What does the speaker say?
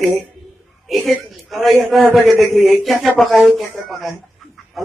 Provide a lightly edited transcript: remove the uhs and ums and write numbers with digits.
एक एक कढ़ाई हटा हटा के देख रही है, क्या क्या पका है, क्या क्या पका है।